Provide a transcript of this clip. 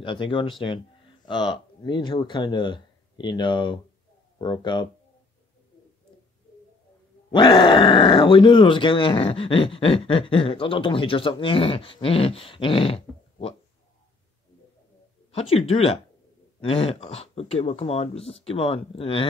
I think you understand. Me and her kind of, you know, broke up. Well, we knew it was going. Don't hate yourself. What? How'd you do that? Okay, well, come on. Just come on.